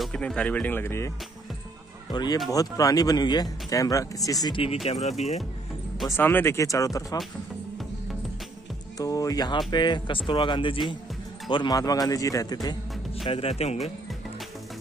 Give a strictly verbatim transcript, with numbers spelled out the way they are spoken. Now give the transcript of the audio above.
तो कितनी प्यारी बिल्डिंग लग रही है और ये बहुत पुरानी बनी हुई है। Camera, CCTV camera भी है। और सामने देखिए चारों तरफ आप, तो यहाँ पे कस्तूरबा गांधी जी और महात्मा गांधी जी रहते थे, शायद रहते होंगे।